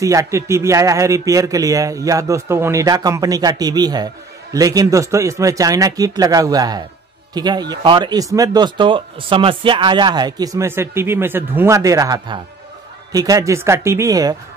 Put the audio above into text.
CRT TV आया है repair के लिए। यह दोस्तों ओनिडा कंपनी का टीवी है, लेकिन दोस्तों इसमें चाइना किट लगा हुआ है, ठीक है। और इसमें दोस्तों समस्या आया है कि इसमें से टीवी में से धुआं दे रहा था, ठीक है। जिसका टीवी है